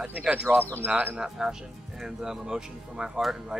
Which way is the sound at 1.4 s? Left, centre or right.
Centre.